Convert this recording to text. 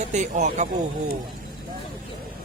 เตะออกครับโอ้โห